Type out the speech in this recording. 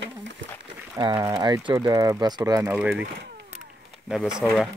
I throw the basuran already. The basura.